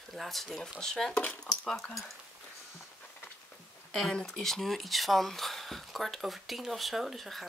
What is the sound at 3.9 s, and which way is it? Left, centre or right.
Speech, centre.